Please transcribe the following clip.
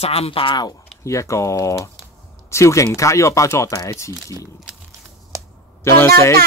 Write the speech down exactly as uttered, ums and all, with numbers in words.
三包呢一個超勁卡，呢個包裝我第一次見，有冇寫？